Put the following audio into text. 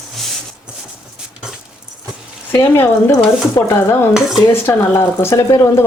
சேமியா வந்து வறுத்து போட்டால் தான் வந்து டேஸ்ட்டாக நல்லாயிருக்கும். சில பேர் வந்து